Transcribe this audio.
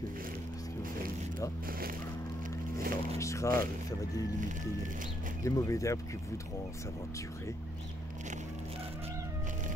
Ce que vous avez mis là. Et ça empêchera, ça va délimiter les mauvaises herbes qui voudront s'aventurer.